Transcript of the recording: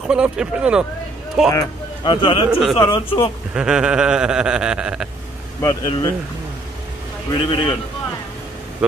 Well off the prisoner. Talk. I tell the truth, I don't talk. But it really, really, really good.